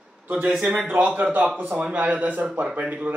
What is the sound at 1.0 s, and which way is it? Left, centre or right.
Speech, right.